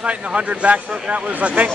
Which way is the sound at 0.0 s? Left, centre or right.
Right.